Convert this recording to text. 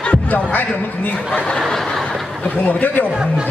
Phungchao kahaila makhani. Kaphung lo teo teo phung.